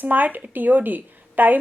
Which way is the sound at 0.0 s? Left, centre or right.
Right.